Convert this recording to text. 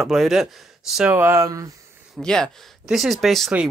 Upload it. So, yeah, this is basically